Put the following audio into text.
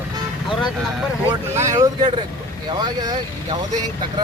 ಅವ್ರ number. Court, ನಾನು ಹೇಳೋದು ಕೇಳ್ರಿ, ಯಾವಾಗ ಯಾವುದೇ ಹಿಂಗೆ ತಕರಾರು.